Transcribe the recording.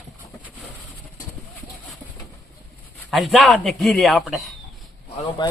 હાલ જવા દે ઘીરે આપણે. મારો ભાઈ.